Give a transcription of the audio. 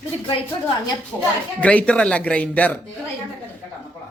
Greater വാങ്ങിയാ പോരെ. Greater അല്ല, ഗ്രൈൻഡർ.